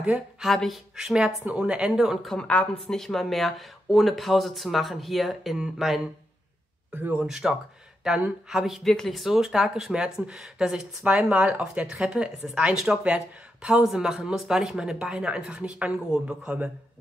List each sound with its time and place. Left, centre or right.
0.4 s speech: centre
2.4 s speech: left
2.7 s speech: centre
6.9 s speech: right
7.2 s speech: centre
11.1 s speech: right